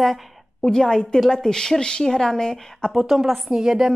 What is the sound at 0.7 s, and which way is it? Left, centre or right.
Speech, centre.